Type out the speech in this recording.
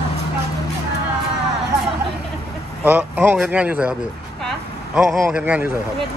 เฮาเฮ็ดงานอยู่ไสครับพี่ คะ เฮาเฮ็ดงานอยู่ไสครับ เฮ็ด